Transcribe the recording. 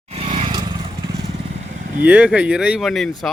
ஏக இறைவனின்.